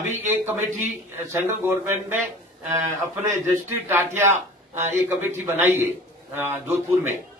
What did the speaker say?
अभी एक committee central government ने अपने जस्टिस टाटिया एक कमेटी बनाई है जोधपुर में।